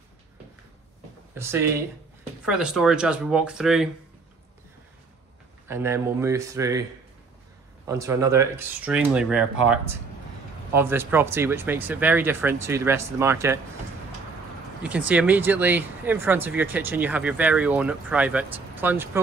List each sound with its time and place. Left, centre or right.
1.3 s speech: centre
5.7 s speech: centre
7.8 s speech: centre
14.8 s speech: centre